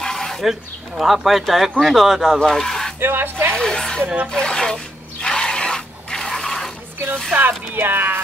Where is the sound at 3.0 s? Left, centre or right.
Right.